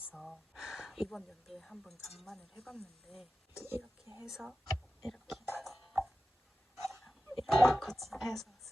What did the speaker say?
이번 연도에 한번 장만을 해봤는데 이렇게 해서 이렇게 거치해서.